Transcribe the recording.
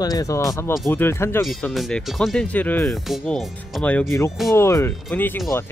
에서 한번 보드를 탄 적이 있었는데 그 컨텐츠를 보고 아마 여기 local 분이신 것 같아요.